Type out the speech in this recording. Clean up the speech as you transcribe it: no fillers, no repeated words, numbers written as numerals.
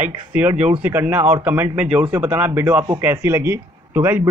Like share जरूर से करना और कमेंट में जरूर से बताना वीडियो आपको कैसी लगी। तो गाइस।